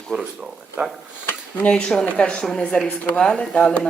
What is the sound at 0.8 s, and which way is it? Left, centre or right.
Speech, right.